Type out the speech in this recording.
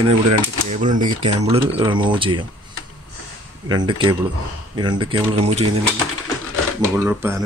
ഇവിടെ രണ്ട് കേബിൾ ഉണ്ടെങ്കിൽ കേബിൾ റിമൂവ് ചെയ്യാം. ഈ രണ്ട് കേബിൾ റിമൂവ് ചെയ്യുന്നതിന് മുകളിലുള്ള പാനൽ.